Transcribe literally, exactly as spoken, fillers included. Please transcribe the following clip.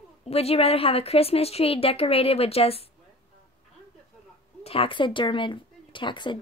Would you rather have a Christmas tree decorated with just taxidermied, taxidermied?